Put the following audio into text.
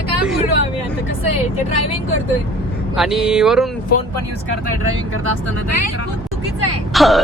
काय बोलू आम्ही आता? कसं आहे ते, ड्रायव्हिंग करतोय. आणि वरून फोन पण यूज करताय ड्रायव्हिंग करत असताना. तर नाही, खूप चुकीचं आहे.